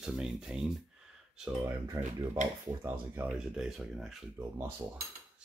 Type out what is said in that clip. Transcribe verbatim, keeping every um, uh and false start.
To maintain. So I'm trying to do about four thousand calories a day so I can actually build muscle.